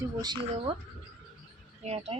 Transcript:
বসিয়ে দেবো পেয়ারাটায়।